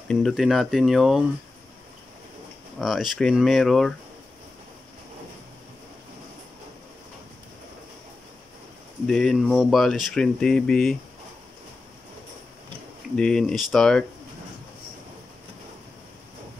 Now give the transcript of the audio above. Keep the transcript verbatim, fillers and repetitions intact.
Pindutin natin yung uh, screen mirror. Then mobile screen T V. Then start.